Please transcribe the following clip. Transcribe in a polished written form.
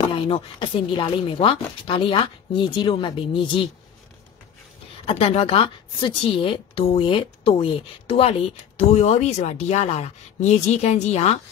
ရရင်တော့အဆင်ပြေလာလိမ့်မယ်ကွာ။ဒါလေးကမြေကြီးလို့မှတ်ပြီ။မြေကြီးအတန်ထွက်ကစွချီရဲ့ဒိုရဲ့တိုရဲ့။ သူကလေဒိုရောပြီဆိုတာဒီကလာတာ။မြေကြီးခန်းကြီးက။